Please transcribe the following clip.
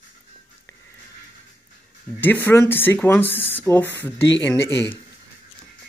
Different sequences of DNA.